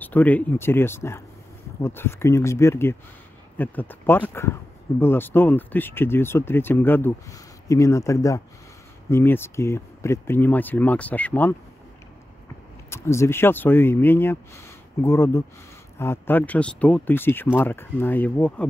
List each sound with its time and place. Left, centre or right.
0.0 s speech: centre
12.9 s speech: centre